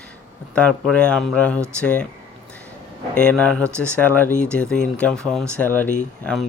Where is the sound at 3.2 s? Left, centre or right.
Centre.